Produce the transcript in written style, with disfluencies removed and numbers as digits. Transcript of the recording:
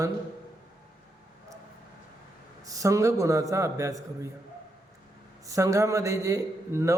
संघ गुणाचा अभ्यास करूया. संघामध्ये जे 9.